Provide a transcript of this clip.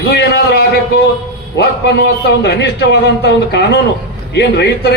ಇದು ಏನಾದ್ರೂ ಆಗಬೇಕು. ವಕ್ಫ್ ಅನ್ನುವಂತ ಒಂದು ಅನಿಷ್ಟವಾದಂತ ಒಂದು ಕಾನೂನು ಏನ್ ರೈತರಿಗೆ.